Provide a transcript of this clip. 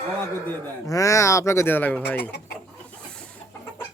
আমাকে দিয়ে দেন। হ্যাঁ, আপনাকে দেওয়া লাগবে ভাই।